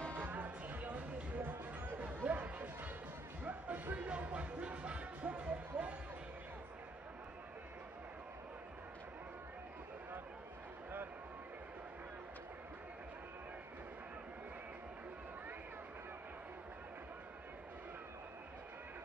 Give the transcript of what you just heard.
Let me see you one to the back and come up.